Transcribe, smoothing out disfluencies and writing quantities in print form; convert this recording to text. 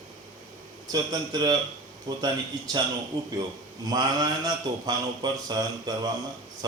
સ્વતંત્ર પોતાની ઈચ્છાનો ઉપયોગ માયાના તોફાનો પર સહન કરવામાં.